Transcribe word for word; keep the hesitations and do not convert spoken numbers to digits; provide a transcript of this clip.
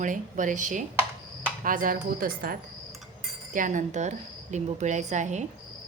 बरेचसे आजार होत असतात. त्यानंतर लिंबू पिळायचा आहे.